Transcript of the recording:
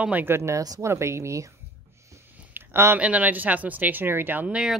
Oh my goodness, what a baby. And then I just have some stationery down there.